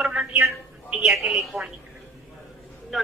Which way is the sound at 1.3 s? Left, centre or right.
Centre.